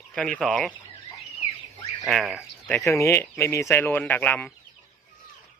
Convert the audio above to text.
เครื่องที่สอง แต่เครื่องนี้ไม่มีไซโลนดักลำ